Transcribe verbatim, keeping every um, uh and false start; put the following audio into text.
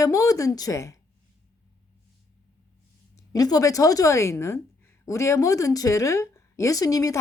모든 죄, 율법의 저주 아래 있는 우리의 모든 죄를 예수님이 다.